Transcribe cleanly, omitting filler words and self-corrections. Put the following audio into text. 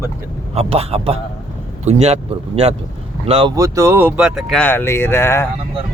అబ్బా అబ్బా, పుణ్యాత్ముడు పుణ్యాత్ముడు. నవ్వుతూ బతకాలిరా.